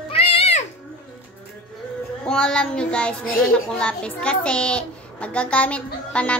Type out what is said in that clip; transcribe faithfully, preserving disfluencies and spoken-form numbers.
Kung alam nyo guys, meron akong lapis kasi magagamit pa namin.